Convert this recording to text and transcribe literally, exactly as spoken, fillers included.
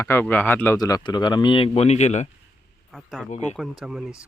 माका हात लावचो लागतो, कारण मी एक बोनी केलं. आता बघूया. कोकणचा मनीस.